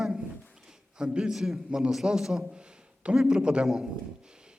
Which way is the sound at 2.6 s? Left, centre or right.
Right.